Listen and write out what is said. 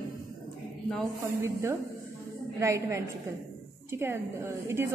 Now come with the right ventricle, ठीक है। It is.